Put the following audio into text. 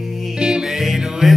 He made a